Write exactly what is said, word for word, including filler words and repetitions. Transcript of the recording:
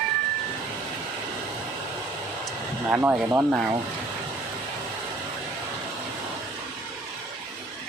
หมาน้อยก็นอนหนาว